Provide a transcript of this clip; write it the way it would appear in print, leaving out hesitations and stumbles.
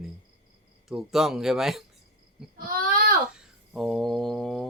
ถูกต้องใช่ไหม โอ้ โอ้